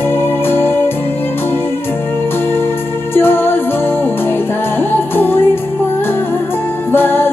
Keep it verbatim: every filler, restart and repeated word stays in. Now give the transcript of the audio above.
Cho dù ngày tháng phôi pha và.